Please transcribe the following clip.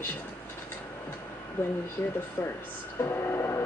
When you hear the first.